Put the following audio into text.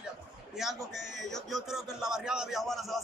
Y algo que yo creo que en la barriada de Villajuana se va a